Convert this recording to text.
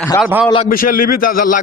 যার ভালো লাগবে সে লিবি, যার।